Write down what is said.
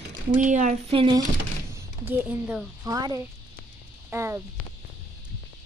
We are finna get in the water.